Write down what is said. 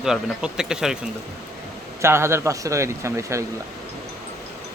পারবে না, প্রত্যেকটা শাড়ি সুন্দর। 4500 টাকায় দিচ্ছি আমরা এই শাড়িগুলো।